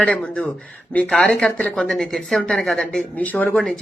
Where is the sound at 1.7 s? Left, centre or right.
Centre.